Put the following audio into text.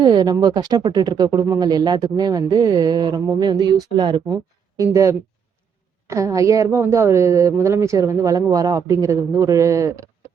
ரொம்ப கஷ்டப்பட்டுட்டு இருக்க குடும்பங்கள் எல்லாத்துக்குமே வந்து ரொம்பவுமே வந்து யூஸ்ஃபுல்லாக இருக்கும். இந்த 5000 ரூபாய் வந்து அவர் முதலமைச்சர் வந்து வழங்குவாரா அப்படிங்கிறது வந்து ஒரு.